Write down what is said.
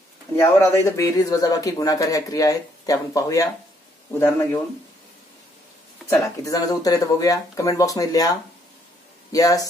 आणि यावर आधारित बेरीज, वजाबाकी, गुणाकार ह्या क्रिया आहेत, त्या आपण पाहूया उदाहरणं घेऊन. चला, किती जणांचं उत्तर येतं बघूया. कमेंट बॉक्समध्ये लिहा. यस.